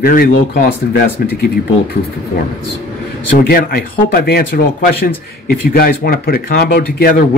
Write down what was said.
Very low cost investment to give you bulletproof performance. So again, I hope I've answered all questions. If you guys want to put a combo together,